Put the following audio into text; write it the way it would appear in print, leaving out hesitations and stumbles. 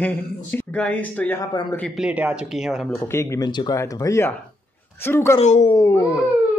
Guys तो यहाँ पर हम लोग की प्लेट आ चुकी है और हम लोग को केक भी मिल चुका है। तो भैया शुरू करो।